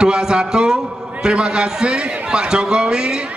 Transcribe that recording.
21. Terima kasih Pak Jokowi.